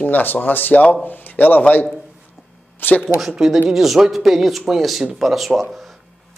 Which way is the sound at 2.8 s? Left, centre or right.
Left.